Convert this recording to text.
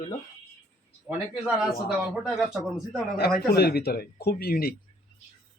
অনেকে যারা আছে অল্পটা ব্যবসা করবো চিন্তা ভাবনা করে এক ফুলের ভিতরে খুব ইউনিক।